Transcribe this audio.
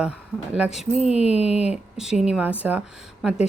ಲಕ್ಷ್ಮೀ ಶ್ರೀನಿವಾಸ ಮತ್ತು.